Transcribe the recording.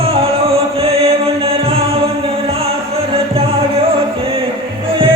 છે, વન રાવણ રાસ રચાવ્યો છે.